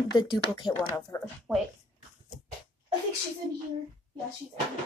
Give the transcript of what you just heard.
The duplicate one of her. Wait. I think she's in here. Yeah, she's in here.